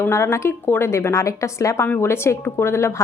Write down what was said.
ওনারা নাকি করে দেবেন। আরেকটা স্ল্যাব আমি বলেছি একটু করে দিলে।